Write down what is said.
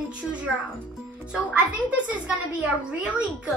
Choose your own. So I think this is going to be a really good.